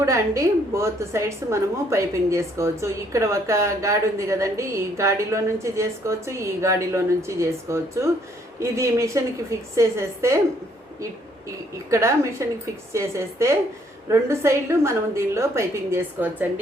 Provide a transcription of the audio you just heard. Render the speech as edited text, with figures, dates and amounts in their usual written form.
కూడా అండి both sides మనము పైపింగ్ చేసుకోవచ్చు. ఇక్కడ ఒక గాడి ఉంది కదండి, ఈ గాడిలో నుంచి చేసుకోవచ్చు, ఈ గాడిలో నుంచి చేసుకోవచ్చు. ఇది మిషన్కి ఫిక్స్ చేసేస్తే, ఇక్కడ మిషన్కి ఫిక్స్ చేసేస్తే రెండు సైడ్లు మనం దీనిలో పైపింగ్ చేసుకోవచ్చు అండి.